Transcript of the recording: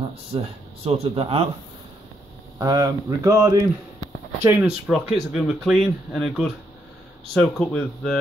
That's sorted that out. Regarding chain and sprockets, I'm going to clean and a good soak up with